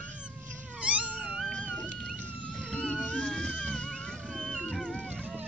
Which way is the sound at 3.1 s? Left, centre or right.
Left.